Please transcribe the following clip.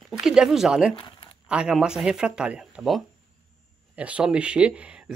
O que deve usar, né? Argamassa refratária, tá bom? É só mexer.